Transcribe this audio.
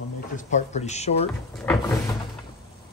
I'll make this part pretty short.